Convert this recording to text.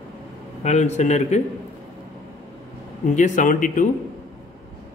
Balance என்ன இருக்குது? இங்கே 72.